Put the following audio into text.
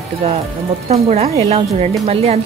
మొత్తం కూడా ఎలా ఉంది చూడండి. మళ్ళీ.